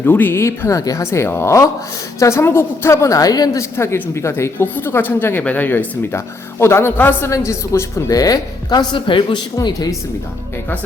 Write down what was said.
요리 편하게 하세요. 자, 3구 쿡탑은 아일랜드 식탁에 준비가 돼 있고 후드가 천장에 매달려 있습니다. 나는 가스레인지 쓰고 싶은데 가스 밸브 시공이 돼 있습니다. 네, 가스